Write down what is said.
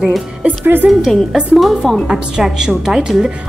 Dev is presenting a small form abstract show titled